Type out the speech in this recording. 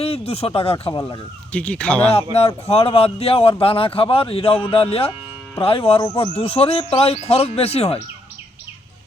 200 টাকার খাবার লাগে। কি কি খাবার? মানে আপনার খড় বাদ দিয়া ওর দানা খাবার ইরা উডা লিয়া প্রায় ওর উপর 200-রই প্রায় খরচ বেশি হয়।